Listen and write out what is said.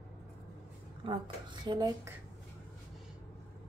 רק חלק.